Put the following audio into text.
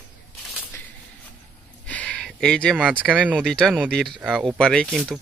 এই যে মাঝখানে নদীটা, নদীর ওপারেই কিন্তু